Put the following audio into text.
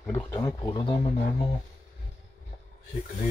Det lukter nok cola da, men det er noe skikkelig.